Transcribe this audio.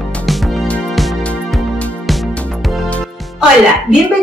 Hola, bienvenidos.